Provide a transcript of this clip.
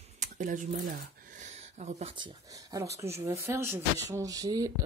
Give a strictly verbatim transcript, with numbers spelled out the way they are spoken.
Elle a du mal à, à repartir. Alors, ce que je vais faire, je vais changer.